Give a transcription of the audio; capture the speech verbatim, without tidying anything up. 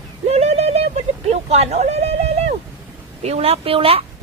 เร็วเร็วเร็วเร็วมันจะปลิวก่อนโอ้เร็วเร็วเร็วเร็ว ปลิวแล้วปลิวแล้ว